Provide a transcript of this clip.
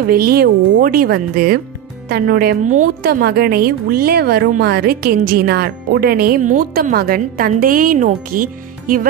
வெளியே ஓடி வந்து தன்னுடைய மூத்த மகனை உள்ளே வருமாறு கெஞ்சினார். உடனே மூத்த மகன் தந்தையை நோக்கி,